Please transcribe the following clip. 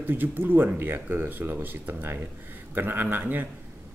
70-an dia ke Sulawesi Tengah ya. Karena anaknya